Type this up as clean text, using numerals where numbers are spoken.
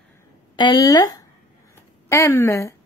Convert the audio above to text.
L M.